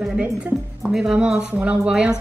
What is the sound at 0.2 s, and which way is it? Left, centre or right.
Speech, centre.